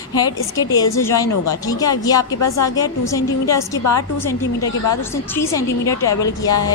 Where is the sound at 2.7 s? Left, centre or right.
Centre.